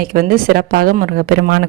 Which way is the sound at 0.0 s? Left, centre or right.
Right.